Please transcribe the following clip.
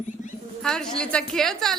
हर्षलीचा खेळ चालू.